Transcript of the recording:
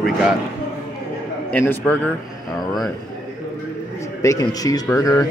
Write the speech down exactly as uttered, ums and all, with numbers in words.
We got Ennisburger. All right. Bacon cheeseburger.